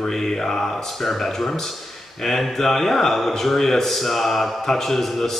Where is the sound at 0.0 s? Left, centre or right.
Centre.